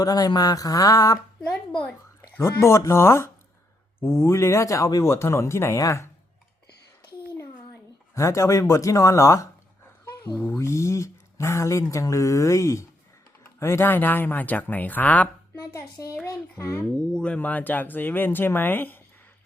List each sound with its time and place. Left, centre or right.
0.0 s speech: left
2.4 s speech: left
8.1 s speech: left
10.3 s speech: left
10.6 s speech: left
13.6 s speech: left
15.5 s speech: left
17.1 s speech: centre; by 18.9 s left